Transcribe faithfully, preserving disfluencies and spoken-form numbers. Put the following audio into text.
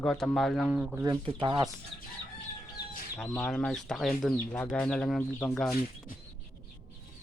Tama ng kuryente taas. Tama naman stock yan dun. Lagay na lang ng ibang gamit.